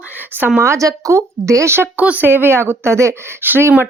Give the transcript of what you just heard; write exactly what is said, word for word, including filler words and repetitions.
ಸಮಾಜಕ್ಕೂ ದೇಶಕ್ಕೂ ಸೇವೆಯಾಗುತ್ತದೆ. ಶ್ರೀಮಠ.